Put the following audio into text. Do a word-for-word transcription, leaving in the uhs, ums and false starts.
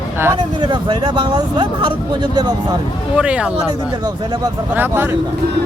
অনেক দিনের ব্যবসা এটা, বাংলাদেশ নয়, ভারত পর্যন্ত ব্যবসা আর কি। ওরে আল্লাহ। অনেক দিনের ব্যবসা, এটা ব্যবসার কথা মানে আপনার পাওয়া যাবে না।